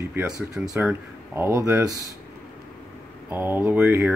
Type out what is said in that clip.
GPS is concerned. All of this, all the way here.